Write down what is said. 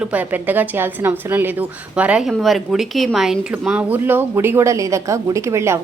పెద్దగా చేయాల్సిన అవసరం లేదు. వరాహి అమ్మవారి గుడికి మా ఇంట్లో, మా ఊర్లో గుడి కూడా లేదక్క, గుడికి వెళ్ళే.